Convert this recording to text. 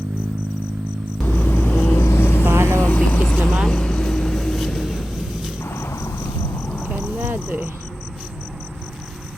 Pangalawang bigkis naman. Ganado eh.